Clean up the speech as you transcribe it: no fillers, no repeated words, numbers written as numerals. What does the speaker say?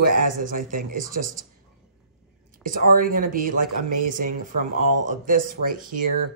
It as is, I think. It's already gonna be like amazing from all of this right here.